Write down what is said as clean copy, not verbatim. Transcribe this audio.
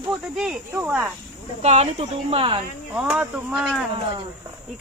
Bu tadi tu ah. Bukan, itu tuman. Oh, tuman.